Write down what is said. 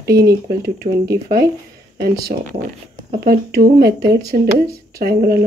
Equal to 25 and so on. അപ്പോൾ to methods ഉണ്ട് triangular.